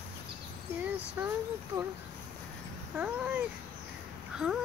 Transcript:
Yes, hi. Hi. Hi.